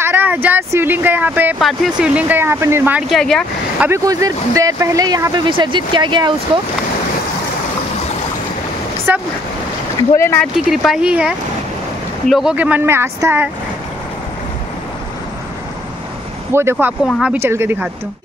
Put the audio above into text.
11,000 शिवलिंग का यहाँ पे, पार्थिव शिवलिंग का यहाँ पे निर्माण किया गया। अभी कुछ देर पहले यहाँ पे विसर्जित किया गया है उसको। सब भोलेनाथ की कृपा ही है, लोगों के मन में आस्था है। वो देखो, आपको वहाँ भी चल के दिखाती हूँ।